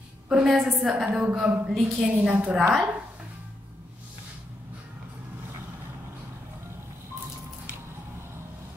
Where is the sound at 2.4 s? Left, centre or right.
Right.